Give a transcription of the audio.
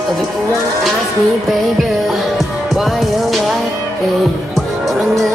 People wanna ask me, baby, why you like me?